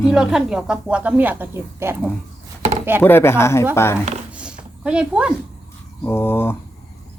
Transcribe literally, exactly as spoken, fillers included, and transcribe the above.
ขี่รถคันเดียวกับผัวกับเมียก็สิแปดหกแปด ผู้ใดไปหาให้ปลานี่ เขาใหญ่พ้วน โอ้